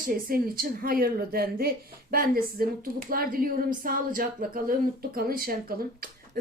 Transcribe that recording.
Şey senin için hayırlı dendi. Ben de size mutluluklar diliyorum. Sağlıcakla kalın, mutlu kalın, şen kalın.